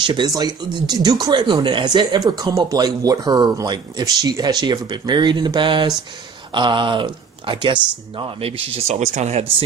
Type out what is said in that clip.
Is. Like, do correct me on that. Has that ever come up? Like, what her, like, if she has she ever been married in the past? I guess not. Maybe she just always kind of had the